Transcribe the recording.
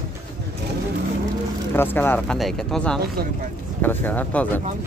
Kraskalari qanday aka? Tozami? Kraskalari toza.